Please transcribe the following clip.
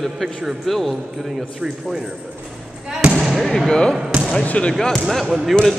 A picture of Bill getting a three-pointer, but there you go. I should have gotten that one. Do you want to